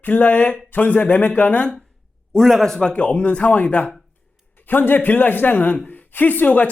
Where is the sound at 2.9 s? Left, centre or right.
Left.